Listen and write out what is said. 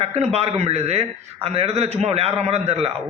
டக்குன்னு பார்க்கும் பொழுது அந்த இடத்துல சும்மா விளையாடுற மாதிரி தெரில.